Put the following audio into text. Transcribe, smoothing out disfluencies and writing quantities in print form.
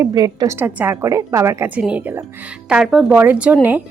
Bread টোস্টটা চা করে বাবার কাছে নিয়ে গেলাম। তারপর বরের জন্যে